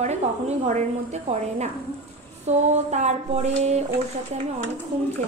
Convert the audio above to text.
করে, কখনোই ঘরের মধ্যে করে না। তো তারপরে ওর সাথে আমি অনেকক্ষণ।